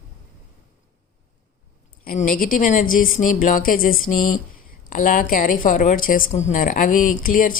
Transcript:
And negative ఎనర్జీస్ని, బ్లాకేజెస్ని అలా carry forward చేసుకుంటున్నారు. అవి క్లియర్.